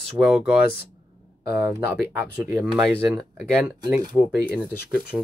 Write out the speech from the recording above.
Well, guys. That'll be absolutely amazing. Again, link will be in the description,